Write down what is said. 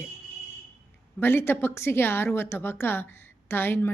ಬಲಿತ ಪಕ್ಷಿಗೆ ಹಾರುವ ತವಕ ತಾಯಿನ.